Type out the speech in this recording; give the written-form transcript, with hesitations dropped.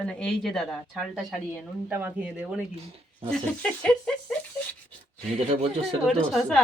এই যে দাদা, ছালটা ছাড়িয়ে নুনটা মাখিয়ে দেবো নাকি? আচ্ছা, তুমি যেটা বলছো সেটা তো।